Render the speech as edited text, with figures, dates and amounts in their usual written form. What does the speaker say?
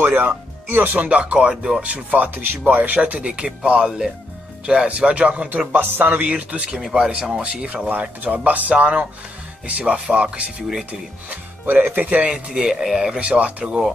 Ora, io sono d'accordo sul fatto di Ciboia, certo di che palle. Cioè, si va a giocare contro il Bassano Virtus, che mi pare siamo così, fra l'altro, insomma, il Bassano, e si va a fare queste figurette lì. Ora, effettivamente, hai preso 4 gol.